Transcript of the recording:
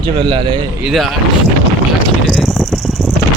వెళ్ళాలి. ఇది ఆర్చ్.